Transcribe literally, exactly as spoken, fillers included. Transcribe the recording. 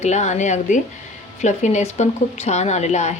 आणि अगदी फ्लफीनेस पण खूप छान आलेला आहे.